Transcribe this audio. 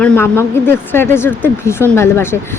আমার মাম্মাম কিন্তু এক্সকেলেটারে চড়তে ভীষণ ভালোবাসে।